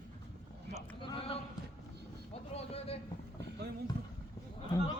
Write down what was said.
더 들어와줘야 돼.